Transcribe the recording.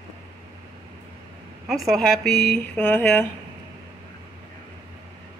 I'm so happy for her hair.